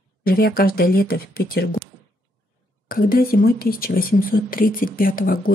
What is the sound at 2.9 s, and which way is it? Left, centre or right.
Speech, left.